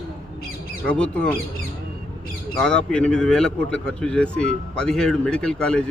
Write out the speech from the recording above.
ప్రభుత్వం దాదాపు 8,000 కోట్లు ఖర్చు చేసి 17 మెడికల్ కాలేజీలు.